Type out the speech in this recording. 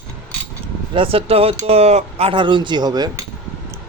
র্যাচেটটা হয়তো 18 ইঞ্চি হবে।